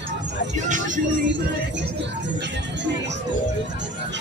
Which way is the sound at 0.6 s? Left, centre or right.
Right.